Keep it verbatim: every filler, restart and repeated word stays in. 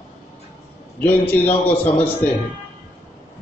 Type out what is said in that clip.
जो इन चीज़ों को समझते हैं।